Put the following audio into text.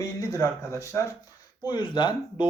Bellidir arkadaşlar. Bu yüzden